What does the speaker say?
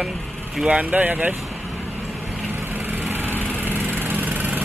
Juanda ya guys.